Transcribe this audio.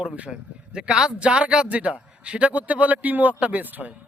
বড় বিষয় যে কাজ যার কাজ যেটা সেটা করতে পারলে টিম ওয়ার্কটা বেস্ট হয়।